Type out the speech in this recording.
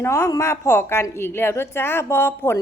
น้องมาพ้อกันอีกแล้วเด้อจ้า บ่พ้น